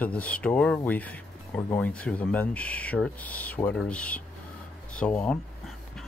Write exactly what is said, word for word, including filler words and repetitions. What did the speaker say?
To the store, we we're going through the men's shirts, sweaters, so on.